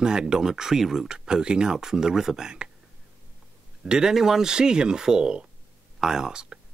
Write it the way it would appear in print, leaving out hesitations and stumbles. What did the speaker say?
Snagged on a tree root poking out from the riverbank. "Did anyone see him fall?" I asked.